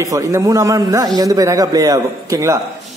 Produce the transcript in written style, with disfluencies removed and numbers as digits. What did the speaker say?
4 இந்த மூணு அமெண்ட்மெண்ட் தான் இங்க வந்து பார்த்தீங்கன்னா ப்ளே ஆகும். ஓகேங்களா?